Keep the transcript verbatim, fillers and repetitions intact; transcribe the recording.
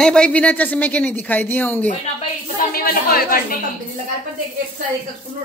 नहीं भाई, बिना चश्मे के नहीं दिखाई दिए होंगे। ना भाई, पता नहीं वाले कोई काटनी। लगा पर देख एक साइड।